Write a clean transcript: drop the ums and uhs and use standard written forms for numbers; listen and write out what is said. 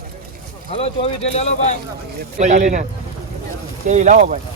હાલો, 24 ઠેલી, હાલો ભાઈ. કે લાવો ભાઈ.